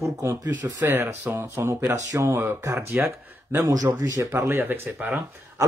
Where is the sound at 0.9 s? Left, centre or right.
Right.